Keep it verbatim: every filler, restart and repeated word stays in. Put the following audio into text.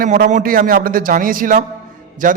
মোটামুটি আমি আপনাদের জানিয়েছিলাম। যাদের।